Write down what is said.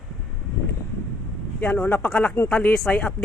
Yan o, napakalaking talisay at